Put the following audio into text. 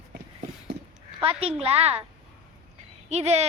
பாத்தீங்களா? இது.